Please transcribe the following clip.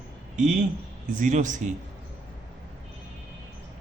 E0C।